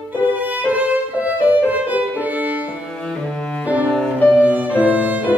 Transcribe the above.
(no speech)